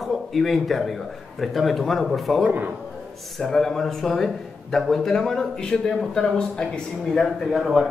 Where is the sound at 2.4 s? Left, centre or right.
Right.